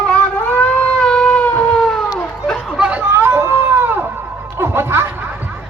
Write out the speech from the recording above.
ઊભો થા.